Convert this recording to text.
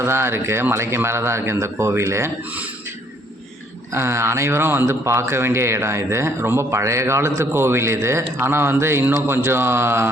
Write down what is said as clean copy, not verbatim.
தான் இருக்குது, மலைக்கு மேலே தான் இருக்குது இந்த கோவில். அனைவரும் வந்து பார்க்க வேண்டிய இடம் இது. ரொம்ப பழைய காலத்து கோவில் இது. ஆனால் வந்து இன்னும் கொஞ்சம்.